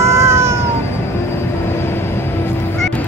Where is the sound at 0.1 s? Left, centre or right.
Right.